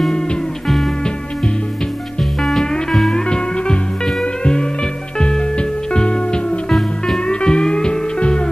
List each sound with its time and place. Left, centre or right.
3.1 s music: left